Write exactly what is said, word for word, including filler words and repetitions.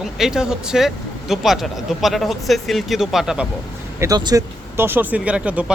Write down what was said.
এবং এইটা হচ্ছে দোপাটাটা, দোপাটাটা হচ্ছে সিল্কি দোপাটা পাবো। এটা হচ্ছে তসর সিল্কের একটা দোপাটা।